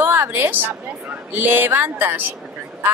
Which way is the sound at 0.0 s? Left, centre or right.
Right.